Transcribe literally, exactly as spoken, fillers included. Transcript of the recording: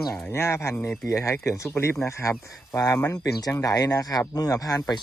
หญ้าพันธุ์เนเปียท้ายเขื่อนซุปเปอร์ลิฟนะครับ ว่ามันเป็นจังไดนะครับ เมื่อผ่านไป